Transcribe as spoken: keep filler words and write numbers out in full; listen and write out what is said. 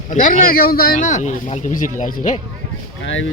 धर ना, घेऊन जाय ना. मला ते विजिटला जायचं रे. काय?